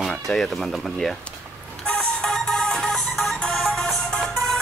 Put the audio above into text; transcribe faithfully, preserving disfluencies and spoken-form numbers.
Aja ya teman-teman ya.